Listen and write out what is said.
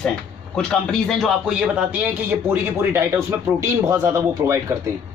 हैं, कुछ कंपनीज हैं जो आपको ये बताती हैं कि ये पूरी की पूरी डाइट है, उसमें प्रोटीन बहुत ज़्यादा वो प्रोवाइड करते हैं।